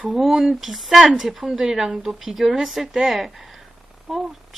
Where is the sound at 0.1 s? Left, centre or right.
Centre.